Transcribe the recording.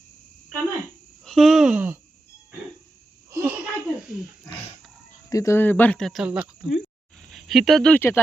का नाही? मग काय करते? तिथं भरत्या, चल दाखवतो. हिथं धुयच्या.